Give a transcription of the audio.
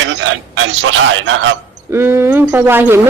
อันสุดท้ายนะครับ เพราะว่าเห็น